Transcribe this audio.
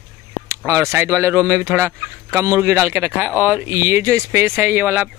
और साइड वाले रो में भी थोड़ा कम मुर्गी डाल के रखा है। और ये जो स्पेस है ये वाला।